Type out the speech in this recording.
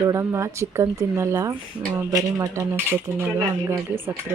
ದೊಡ್ಡಮ್ಮ ಚಿಕನ್ ತಿನ್ನಲ್ಲ, ಬರೀ ಮಟನ್ ಅಷ್ಟೇ ತಿನ್ನೋದು. ಹಂಗಾಗಿ ಸಪ್ರೇಟ್.